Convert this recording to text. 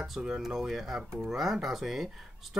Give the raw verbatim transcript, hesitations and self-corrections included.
ဆိုပြီးတော့ node ရဲ့ app ကို run ဒါဆိုရင်။